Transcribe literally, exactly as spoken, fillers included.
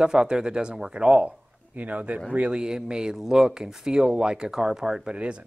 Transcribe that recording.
Stuff out there that doesn't work at all. You know, that Right. really it may look and feel like a car part, but it isn't.